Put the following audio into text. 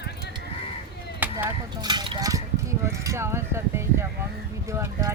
দেখো তোমরা, দেখো কি হচ্ছে আমার সাথে। এইসব আমি ভিডিও বানাতে।